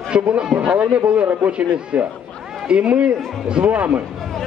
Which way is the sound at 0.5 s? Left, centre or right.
Right.